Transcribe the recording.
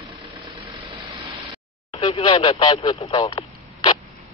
8-14 takip ettim, tamam.